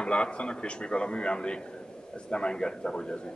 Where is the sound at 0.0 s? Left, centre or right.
Left.